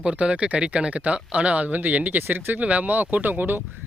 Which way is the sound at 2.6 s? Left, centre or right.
Right.